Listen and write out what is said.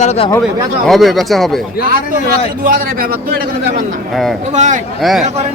হবে। হবে, বেচা হবে। আর তো মাত্র 2000-এর ব্যাপার তো, এটা কোনো ব্যাপার না। হ্যাঁ। হ্যাঁ।